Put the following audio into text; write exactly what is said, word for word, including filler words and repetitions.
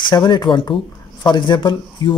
seven eight one two. For example, you